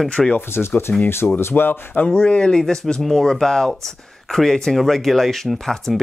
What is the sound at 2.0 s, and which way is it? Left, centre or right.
Speech, left.